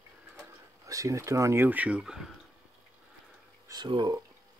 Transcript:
I've seen it done on YouTube. So